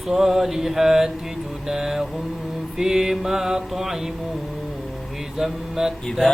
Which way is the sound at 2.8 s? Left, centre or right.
Centre.